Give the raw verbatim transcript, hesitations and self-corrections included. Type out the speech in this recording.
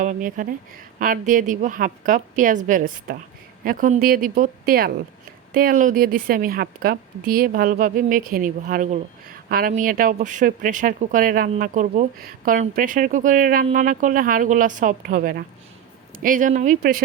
আমি এখানে। আর দিয়ে দিব হাফ কাপ পেঁয়াজ বেরেস্তা। এখন দিয়ে দিব তেল, তেলও দিয়ে দিছি আমি হাফ কাপ। দিয়ে ভালোভাবে মেখে নিব হাড়গুলো। আর আমি এটা অবশ্যই প্রেশার কুকারে রান্না করব, কারণ প্রেশার কুকারে রান্না না করলে হাড়গুলো সফট হবে না। এই জন্য আমি প্রেশার।